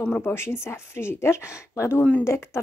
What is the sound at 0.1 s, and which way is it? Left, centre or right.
Speech, left.